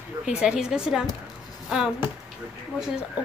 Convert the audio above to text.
He said he's gonna sit down. Which is